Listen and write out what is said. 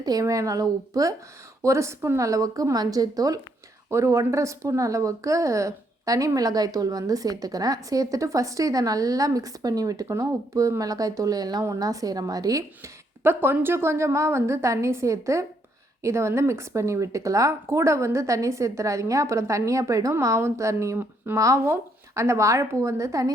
தேவையான அளவு உப்பு, ஒரு ஸ்பூன் அளவுக்கு மஞ்சள்தூள், ஒரு 1.5 ஸ்பூன் அளவுக்கு தனி மிளகாய் தூள் வந்து சேர்த்துக்கிறேன். சேர்த்துட்டு ஃபஸ்ட்டு இதை நல்லா மிக்ஸ் பண்ணி விட்டுக்கணும். உப்பு மிளகாய் தூள் எல்லாம் ஒன்றா செய்கிற மாதிரி. இப்போ கொஞ்சம் கொஞ்சமாக வந்து தண்ணி சேர்த்து இதை வந்து மிக்ஸ் பண்ணி விட்டுக்கலாம். கூட வந்து தண்ணி சேர்த்துறாதீங்க, அப்புறம் தண்ணியாக போயிடும். மாவும் அந்த வாழைப்பூ வந்து தண்ணி.